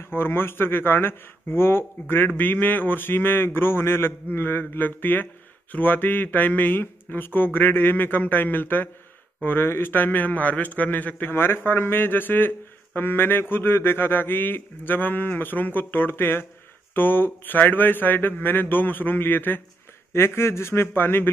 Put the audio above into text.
और मॉइस्चर के कारण वो ग्रेड बी में और सी में ग्रो होने लगती है। शुरुआती टाइम में ही उसको ग्रेड ए में कम टाइम मिलता है और इस टाइम में हम हार्वेस्ट कर नहीं सकते। हमारे फार्म में जैसे मैंने खुद देखा था कि जब हम मशरूम को तोड़ते हैं तो side by side मैंने दो मशरूम लिए थे, एक जिसमें पानी।